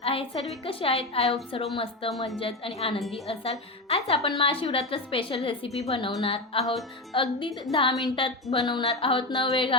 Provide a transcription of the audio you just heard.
आहे. सर्व कसे आहेत? I hope सर्व मस्त, मजेत आणि आनंदी असाल. आज आपण महाशिवरात्र स्पेशल रेसिपी बनवणार आहोत. अगदी 10 मिनिटात बनवणार आहोत, न वेळ.